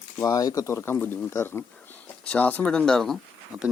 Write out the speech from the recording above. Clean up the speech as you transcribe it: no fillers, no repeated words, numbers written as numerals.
വായൊക്കെ തുറക്കാൻ ബുദ്ധിമുട്ടായിരുന്നു, ശ്വാസം വിടണ്ടായിരുന്നു. അപ്പം.